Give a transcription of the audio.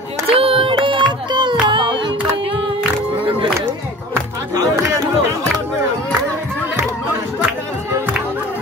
चुडिया कलाई।